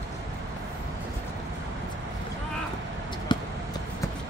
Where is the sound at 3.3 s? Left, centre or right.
Centre.